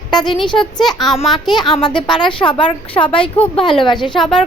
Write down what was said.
একটা জিনিস হচ্ছে, আমাকে আমাদের পাড়ার সবাই খুব ভালোবাসে, সবার।